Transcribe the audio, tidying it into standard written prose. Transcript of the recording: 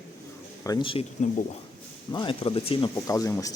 Раніше її тут не було. Ну і традиційно показуємо.